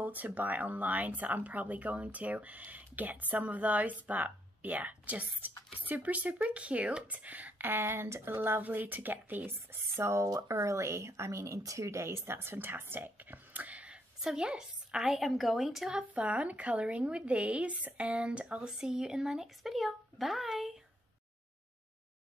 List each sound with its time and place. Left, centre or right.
0.0 s speech: right
9.9 s speech: right
14.2 s a woman's voice: centre
15.9 s a woman's voice: right
18.8 s speech: centre